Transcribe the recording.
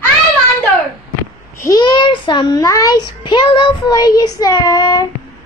I wonder. Here's some nice pillow for you, sir.